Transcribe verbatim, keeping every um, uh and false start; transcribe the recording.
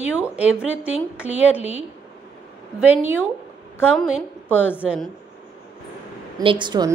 You everything clearly when you come in person. Next one.